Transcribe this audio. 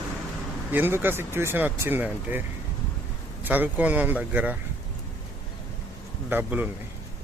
ఎందుకు ఆ సిచ్యువేషన్ వచ్చిందంటే చదువుకోని దగ్గర డబ్బులు ఉన్నాయి.